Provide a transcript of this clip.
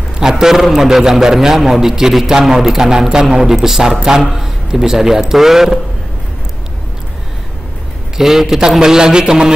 Atur model gambarnya, mau dikirikan, mau dikanankan, mau dibesarkan, itu bisa diatur. Oke, kita kembali lagi ke menu.